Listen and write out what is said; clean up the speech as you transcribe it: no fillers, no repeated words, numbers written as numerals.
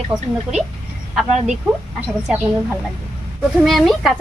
পছন্দ করি। আপনারা দেখুন, আশা করছি আপনাদের ভালো লাগবে। প্রথমে আমি কাঁচা